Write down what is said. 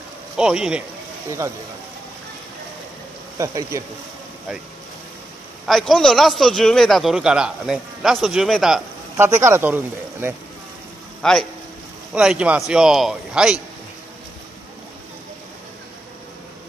お、いいね。ええ感じ、ええ感じ。いける。はい。はい、今度ラスト10メーター取るからね。ラスト10メーター縦から取るんでね。はい。ほな、行きます。よーい。はい。